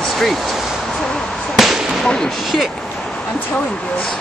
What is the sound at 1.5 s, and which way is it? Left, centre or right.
Whip, centre.